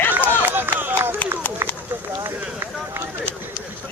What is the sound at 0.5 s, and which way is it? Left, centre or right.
Speech, right.